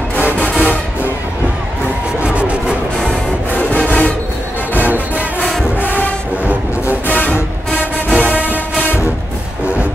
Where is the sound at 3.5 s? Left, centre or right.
Left.